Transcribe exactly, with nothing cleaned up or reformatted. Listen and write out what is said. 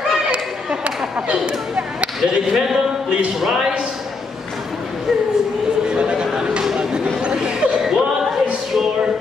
The defendant, please rise. What is your